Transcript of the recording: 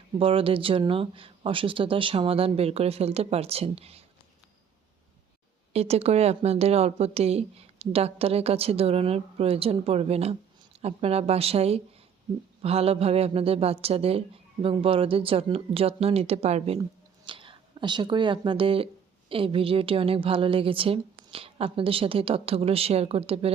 বড়দের জন্য অসুস্থতার সমাধান বের করে ফেলতে পারছেন। এতে করে আপনাদের অল্পতেই ডাক্তারের কাছে দৌড়ানোর প্রয়োজন পড়বে না। আপনারা বাসায় ভালোভাবে আপনাদের বাচ্চাদের এবং বড়দের যত্ন নিতে পারবেন। আশা করি আপনাদের এই ভিডিওটি অনেক ভালো লেগেছে। আপনাদের সাথে এই তথ্যগুলো শেয়ার করতে পেরে।